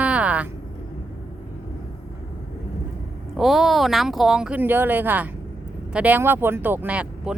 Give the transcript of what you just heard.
โอ้ น้ำคลองขึ้นเยอะเลยค่ะ แสดงว่าฝนตกหนักฝน